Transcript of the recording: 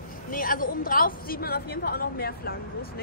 Nee, also obendrauf sieht man auf jeden Fall auch noch mehr Flaggen. So ist nicht.